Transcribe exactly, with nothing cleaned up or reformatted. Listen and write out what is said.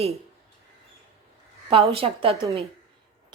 पाहू शकता तुम्ही.